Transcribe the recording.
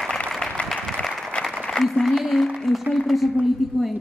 Izan ere, euskal preso politikoen.